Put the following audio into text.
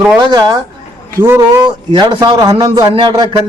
ಅದ್ರೊಳಗೆ ಇವರು 2011-12ರಾಗ.